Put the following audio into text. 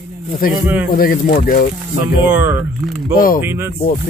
I think it's more goat. Some more boiled peanuts.